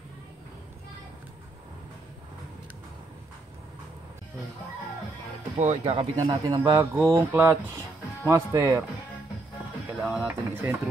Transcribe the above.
Ito po, ikakabit na natin ang bagong clutch master. Kailangan natin isentro.